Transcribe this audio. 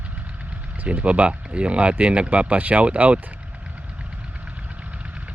Sino pa ba? Yung ating nagpapa-shoutout.